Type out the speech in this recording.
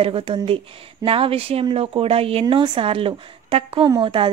జరుగుతుంది. నా విషయంలో కూడా ఎన్నోసార్లు తక్కువ మోతాదు.